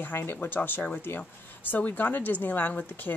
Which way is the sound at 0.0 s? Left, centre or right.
Left.